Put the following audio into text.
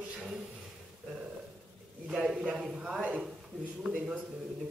Il arrivera et le jour des noces de